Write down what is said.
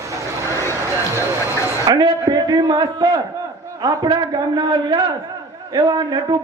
અને પેટી માસ્તર આપણા ગામના વ્યાસ એવા નટુ.